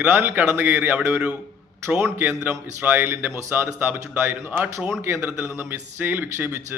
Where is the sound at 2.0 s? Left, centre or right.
Right.